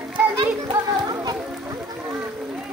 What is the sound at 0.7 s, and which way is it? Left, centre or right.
Music, right.